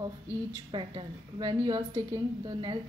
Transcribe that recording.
Of each petal. When you are sticking the